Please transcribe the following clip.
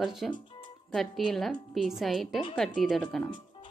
കുറച്ച് കട്ടിയുള്ള പീസായിട്ട് കട്ട് ചെയ്തെടുക്കണം.